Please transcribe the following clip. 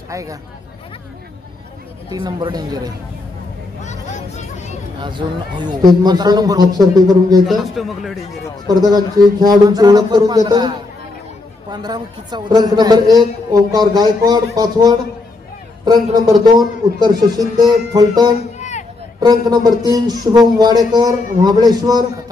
आहे का? 3 number danger आहे अजून. अयो, 15 stage marshal number. हात सर्कल करून घ्यायचा. स्टमक लय डेंजर आहे. स्पर्धकांची, खेळाडूंची ओळख करून देतोय. 15 की 14. Trunk number 1 Omkar Gaikwad, Pachwad. Trunk number 2 Utkarsh Shinde, Phaltan. Trunk number 3 Shubham Wadekar, Mahabaleshwar.